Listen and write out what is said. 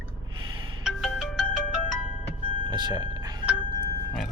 ไม่ใช่